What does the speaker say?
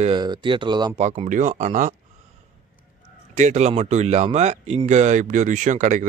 தியேட்டரில் தான் பார்க்க முடியும். ஆனால் தியேட்டரில் மட்டும் இல்லாமல் இங்கே இப்படி ஒரு விஷயம் கிடைக்கிறது.